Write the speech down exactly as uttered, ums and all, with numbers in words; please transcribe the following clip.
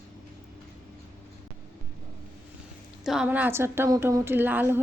তো আমার আচারটা মোটামুটি লাল।